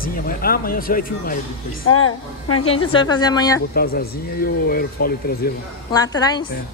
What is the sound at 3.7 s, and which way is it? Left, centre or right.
Speech, left.